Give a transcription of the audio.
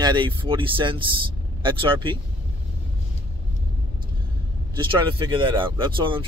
At a 40 cents XRP? Just trying to figure that out. That's all I'm